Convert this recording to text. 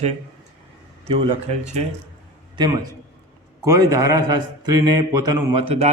છે તેવું લખેલ છે. તેમજ કોઈ ધારાશાસ્ત્રીને પોતાનું મતદાન.